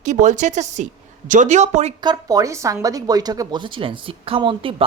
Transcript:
কি বলছে এসএসসি? যদিও পরীক্ষার পরেই সাংবাদিক বৈঠকে বসেছিলেন শিক্ষামন্ত্রী।